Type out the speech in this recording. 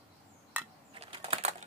(no speech)